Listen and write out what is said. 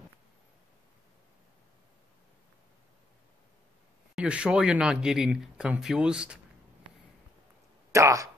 You sure you're not getting confused? Duh!